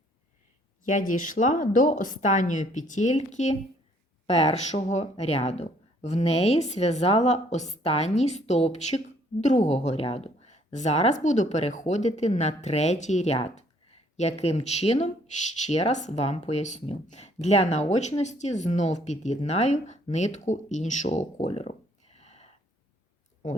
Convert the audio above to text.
Я дійшла до останньої петельки першого ряду. В неї зв'язала останній стовпчик другого ряду. Зараз буду переходити на третій ряд. Яким чином, ще раз вам поясню. Для наочності знов під'єднаю нитку іншого кольору.